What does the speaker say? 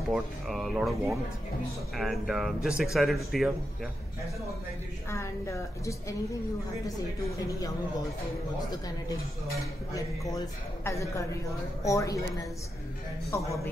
Support, a lot of warmth, and just excited to tee up. Yeah. And just anything you have to say to any young golfer who wants to kind of take like golf as a career or even as a hobby.